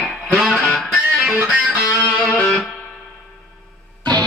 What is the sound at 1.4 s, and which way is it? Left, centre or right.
Music, centre.